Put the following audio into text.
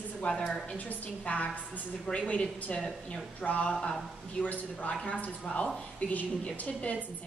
Of weather, interesting facts. This is a great way to draw viewers to the broadcast as well, because you can give tidbits and say,